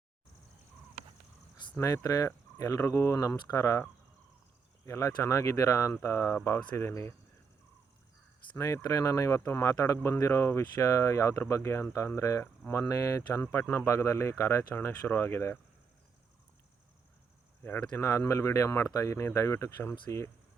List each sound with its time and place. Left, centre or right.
2.0 s speech: left
4.9 s speech: left
8.5 s speech: left
13.3 s speech: left
17.9 s speech: left
19.7 s speech: left
20.1 s speech: left